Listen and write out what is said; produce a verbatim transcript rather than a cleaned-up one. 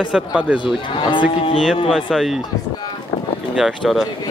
dezessete para dezoito. A cinco e quinhentos vai sair. E a história.